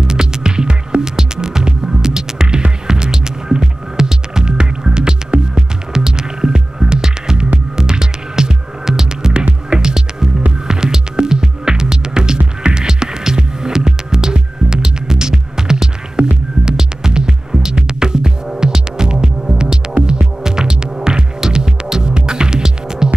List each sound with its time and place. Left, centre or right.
0.0 s music: right
9.3 s music: right
12.8 s music: right